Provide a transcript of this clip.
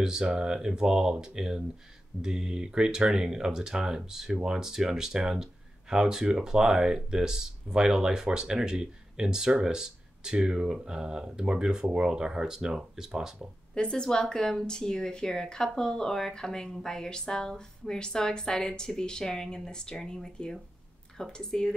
Who's involved in the great turning of the times, who wants to understand how to apply this vital life force energy in service to the more beautiful world our hearts know is possible. This is welcome to you if you're a couple or coming by yourself. We're so excited to be sharing in this journey with you. Hope to see you there.